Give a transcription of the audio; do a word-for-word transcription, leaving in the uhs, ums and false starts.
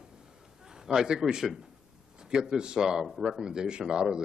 I think we should get this uh, recommendation out of the